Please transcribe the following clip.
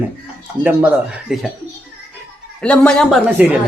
എന്റെ അമ്മ ഇല്ല അല്ല അമ്മ, ഞാൻ പറഞ്ഞ ശരിയല്ല.